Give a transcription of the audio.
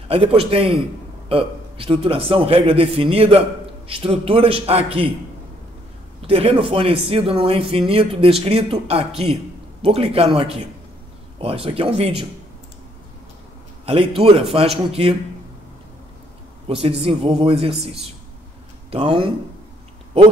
Aí depois tem estruturação, regra definida, estruturas aqui. O terreno fornecido não é infinito, descrito aqui. Vou clicar no aqui. Ó, isso aqui é um vídeo. A leitura faz com que você desenvolva o exercício. Então,